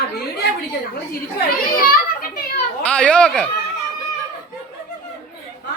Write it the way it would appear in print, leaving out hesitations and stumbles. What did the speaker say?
Video പിടിക്കാം, ഞങ്ങള് ചിരിക്കുവായിരുന്നു. ആ യോ വെക്ക്.